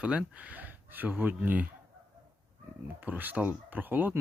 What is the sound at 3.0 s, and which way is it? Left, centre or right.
Speech, right.